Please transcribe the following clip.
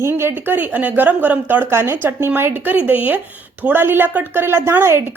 હિંગ એડ કરી અને ગરમ ગરમ તડકાને ચટણીમાં એડ કરી દઈએ. થોડા લીલા કટ કરેલા ધાણા એડ.